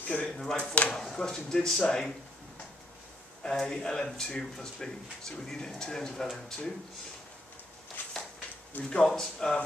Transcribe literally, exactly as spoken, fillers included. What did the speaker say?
Get it in the right format. The question did say A ln two plus B, so we need it in terms of ln two. We've got um,